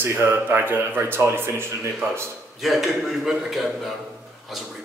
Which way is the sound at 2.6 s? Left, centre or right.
Centre.